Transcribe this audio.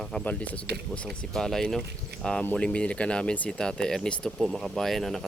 Kabal, dito sa siyudad po sang Sipalay, no. Muling binilikan namin si Tatay Ernesto po, mga kabayan, na.